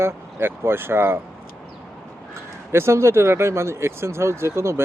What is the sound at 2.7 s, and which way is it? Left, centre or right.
Speech, right.